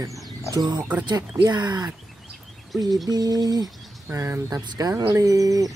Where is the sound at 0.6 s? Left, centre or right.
Right.